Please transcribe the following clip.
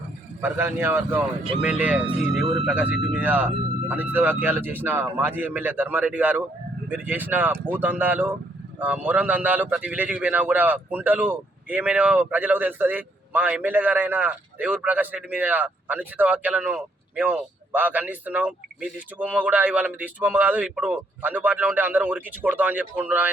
పరకాల నియోజకవర్గం ఎమ్మెల్యే శ్రీ రేవూరి ప్రకాష్ రెడ్డి మీద అనుచిత వ్యాఖ్యలు చేసిన మాజీ ఎమ్మెల్యే ధర్మారెడ్డి గారు, మీరు చేసిన భూతందాలు, మొరం దందాలు ప్రతి విలేజ్కి పోయినా కూడా కుంటలు ఏమైనా ప్రజలకు తెలుస్తుంది. మా ఎమ్మెల్యే గారైన రేవూరి ప్రకాష్ రెడ్డి మీద అనుచిత వ్యాఖ్యలను మేము బాగా ఖండిస్తున్నాం. మీ దిష్టి బొమ్మ కూడా ఇవాళ మీ దిష్టి బొమ్మ కాదు, ఇప్పుడు అందుబాటులో ఉంటే అందరం ఉరికించి కొడతామని చెప్పుకుంటున్నాం.